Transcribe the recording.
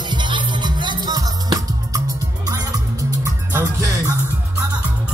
Okay.